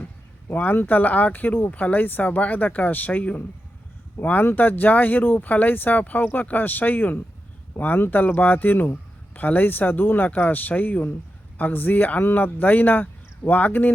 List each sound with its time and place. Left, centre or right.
0.4 s a man's voice: left